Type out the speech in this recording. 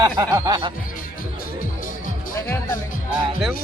হ্যাঁ।